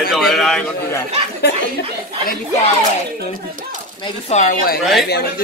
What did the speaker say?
No, I ain't gonna do that. Maybe far away. Maybe far away. Right?